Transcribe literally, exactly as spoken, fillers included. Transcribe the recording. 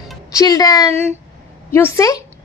Children, you say.